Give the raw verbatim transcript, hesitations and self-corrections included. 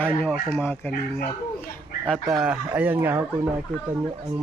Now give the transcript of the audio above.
Nyo ako, mga kalingap. At ah, ayan nga ho, kung nakita nyo ang